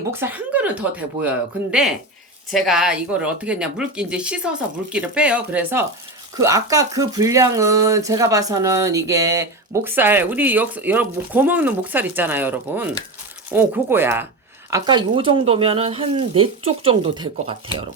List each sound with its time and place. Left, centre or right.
0.1 s speech: centre